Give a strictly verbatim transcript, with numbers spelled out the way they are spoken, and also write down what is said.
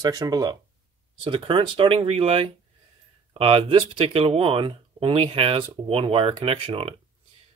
Section below. So the current starting relay, uh, this particular one only has one wire connection on it.